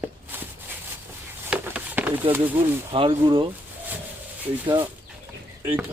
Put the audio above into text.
এটা দেখুন হাড় গুঁড়ো, এইটা।